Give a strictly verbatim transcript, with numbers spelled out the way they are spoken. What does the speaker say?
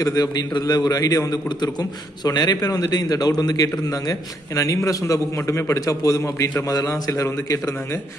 அப்படின்றதுல ஒரு ஐடியா வந்து கொடுத்துருக்கும். ஸோ நிறைய பேர் வந்துட்டு இந்த டவுட் வந்து கேட்டிருந்தாங்க. ஏன்னா நீம்ரா சுந்தா புக் மட்டுமே படித்தா போதும் அப்படின்ற மாதிரிலாம் சிலர் வந்து கேட்டிருந்தாங்க.